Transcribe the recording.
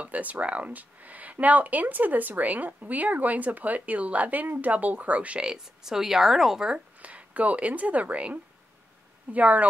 Of this round. Now into this ring, we are going to put 11 double crochets. So yarn over, go into the ring, yarn